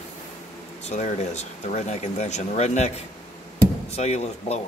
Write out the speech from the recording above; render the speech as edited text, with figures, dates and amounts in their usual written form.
So there it is, the Redneck invention, the Redneck cellulose blower.